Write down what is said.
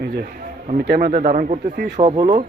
এই যে আমি ক্যামেরাতে ধারণ করতেছি, সব হলো।